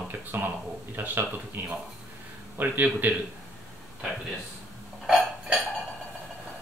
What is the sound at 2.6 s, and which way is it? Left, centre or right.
Speech, right.